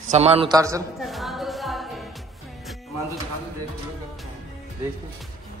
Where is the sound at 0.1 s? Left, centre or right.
Right.